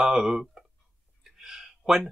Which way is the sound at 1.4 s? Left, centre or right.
Centre.